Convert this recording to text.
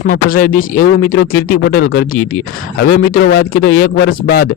ફસાવી દઈશ, એવું મિત્રો કીર્તિ પટેલ કરતી હતી. હવે મિત્રો, વાત કરીએ તો એક વર્ષ બાદ.